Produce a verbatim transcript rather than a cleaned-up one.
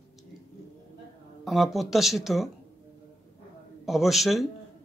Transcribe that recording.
আমার প্রত্যাশিত অবশ্যই।